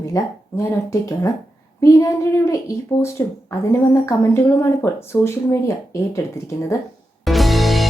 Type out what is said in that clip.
ഇല്ല, ഞാൻ ഒറ്റയ്ക്കാണ്. ബീന ആന്റണിയുടെ ഈ പോസ്റ്റും അതിന് വന്ന കമന്റുകളുമാണിപ്പോൾ സോഷ്യൽ മീഡിയ ഏറ്റെടുത്തിരിക്കുന്നത്.